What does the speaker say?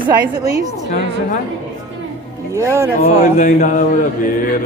Size at least? Can I say hi? Beautiful. Oh, it's laying down over the beard.